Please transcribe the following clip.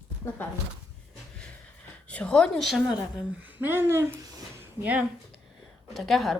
Напевно. Сьогодні що ми робимо? У мене є така.